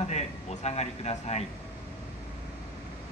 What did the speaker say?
までお下がりください。